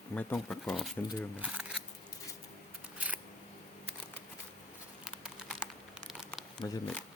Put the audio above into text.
ไม่ต้องประกอบเช่นเดิมครับ ไม่ใช่ไม่